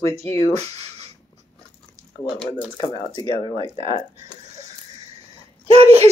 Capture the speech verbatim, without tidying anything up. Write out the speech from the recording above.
With you. I love when those come out together like that. Yeah, because